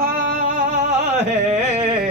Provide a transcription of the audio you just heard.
है।